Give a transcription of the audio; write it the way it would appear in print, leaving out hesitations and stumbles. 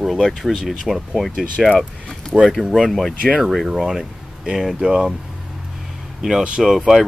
For electricity, I just want to point this out where I can run my generator on it. And you know, so if I